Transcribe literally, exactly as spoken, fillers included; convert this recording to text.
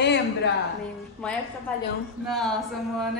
Lembra? Lembro. Maior trabalhão. Nossa, mano.